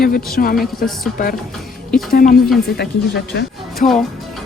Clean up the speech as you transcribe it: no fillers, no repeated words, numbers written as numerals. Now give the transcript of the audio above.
Nie wytrzymam, jakie to jest super. I tutaj mamy więcej takich rzeczy. To.